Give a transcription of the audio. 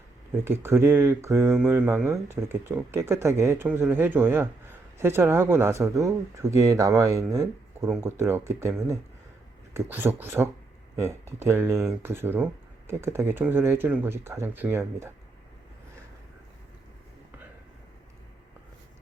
이렇게 그릴 그물망은 저렇게 좀 깨끗하게 청소를 해줘야 세차를 하고 나서도 조기에 남아있는 그런 것들이 없기 때문에 이렇게 구석구석 디테일링 붓으로 깨끗하게 청소를 해주는 것이 가장 중요합니다.